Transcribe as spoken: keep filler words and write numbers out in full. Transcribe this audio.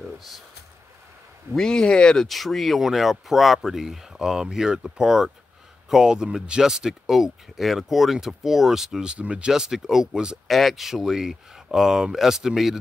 Yes. We had a tree on our property um, here at the park called the Majestic Oak. And according to foresters, the Majestic Oak was actually um, estimated